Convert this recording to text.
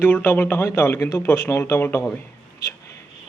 উল্টাপাল্টা হয় তাহলে কিন্তু প্রশ্ন উল্টাপাল্টা হবে। আচ্ছা।